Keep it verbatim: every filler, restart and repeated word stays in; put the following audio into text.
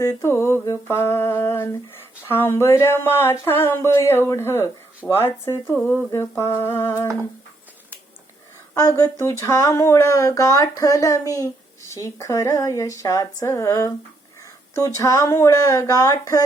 तो ग पान. थांब रमा थांब, एवढं वाचतो ग पान. अग तुझ्यामुळं गाठल मी शिखर यशाच, तुझ्यामुळं गाठल.